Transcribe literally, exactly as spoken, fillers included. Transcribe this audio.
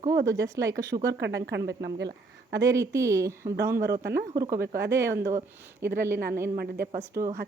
ಅದು just like sugar ಕಂಡಂಗೆ ಕಾಣ್ಬೇಕು ನಮಗೆಲ್ಲ. ಅದೇ ರೀತಿ ಬ್ರೌನ್ ಬರೋ ತನಕ ಹುರ್ಕೋಬೇಕು. ಅದೇ ಒಂದು ಇದರಲ್ಲಿ ನಾನು ಏನು ಮಾಡಿದ್ದೆ, ಫಸ್ಟು.